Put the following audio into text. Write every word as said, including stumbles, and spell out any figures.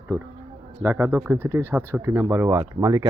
ঢাকা দক্ষিণ সিটির সাতষট্টি নম্বর ওয়ার্ড, মালিক।